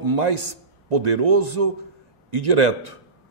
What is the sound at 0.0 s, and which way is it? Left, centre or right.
A man's voice, right.